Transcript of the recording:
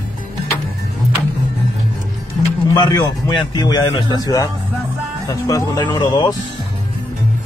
Un barrio muy antiguo ya de nuestra ciudad. La escuela secundaria número 2.